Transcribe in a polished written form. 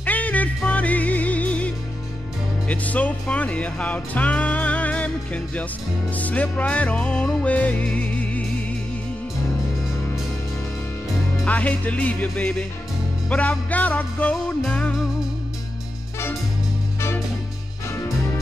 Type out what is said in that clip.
Ain't it funny? It's so funny how time can just slip right on away. I hate to leave you, baby, but I've gotta go now.